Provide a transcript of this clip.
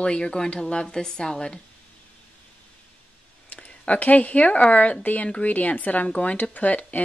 You're going to love this salad. Okay, here are the ingredients that I'm going to put